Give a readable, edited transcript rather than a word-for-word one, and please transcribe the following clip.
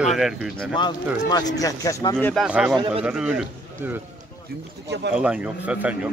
Köyünden. Bugün hayvan pazarı ölü. Evet. Alan yok, satan yok.